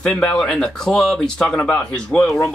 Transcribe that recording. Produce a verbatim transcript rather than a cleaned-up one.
Finn Balor and the club. He's talking about his Royal Rumble.